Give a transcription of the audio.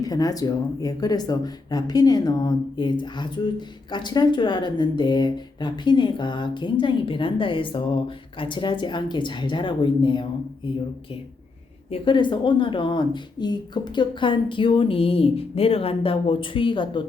편하죠. 예, 그래서 라피네는 아주 까칠할 줄 알았는데 라피네가 굉장히 베란다에서 까칠하지 않게 잘 자라고 있네요. 예, 요렇게. 예, 그래서 오늘은 이 급격한 기온이 내려간다고 추위가 또